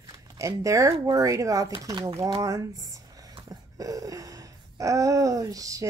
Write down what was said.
And they're worried about the King of Wands. Oh, shit.